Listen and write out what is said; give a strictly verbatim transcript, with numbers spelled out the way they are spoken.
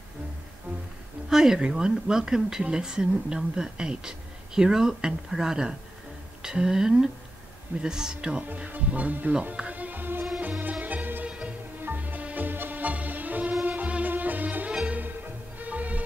Hi everyone, welcome to lesson number eight, Giro and Parada. Turn with a stop or a block.